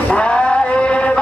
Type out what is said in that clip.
Ya.